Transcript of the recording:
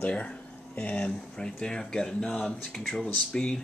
There, and right there I've got a knob to control the speed.